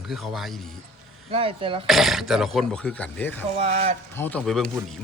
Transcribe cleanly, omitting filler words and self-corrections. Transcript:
คือเขาว่าอีหลี ไล่แต่ละคน แต่ละคนบ่คือกันเด้ครับ เพราะว่า เฮาต้องไปเบิ่งผู้นี้